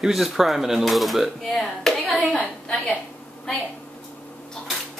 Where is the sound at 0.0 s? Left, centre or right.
Centre.